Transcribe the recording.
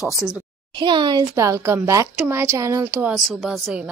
Sauces. Hey guys, welcome back to my channel. तो आज सुबह से।